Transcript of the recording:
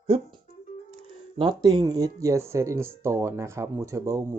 ฮึบ Nothing is yet set in stone นะครับ mutable.